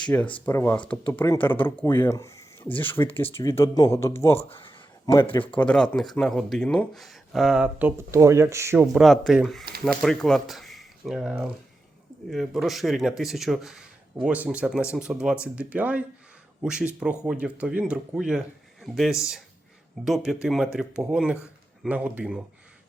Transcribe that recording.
Ще з переваг. Тобто принтер друкує зі швидкістю від 1 до 2 метрів квадратних на годину. Тобто, якщо брати, наприклад, розширення 1080 на 720 dpi у 6 проходів, то він друкує десь до 5 метрів погонних на годину.